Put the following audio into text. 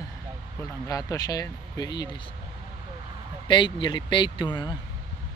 Kuv lam nqa tuaj saib kuv ib li peb, yog li peb tug no.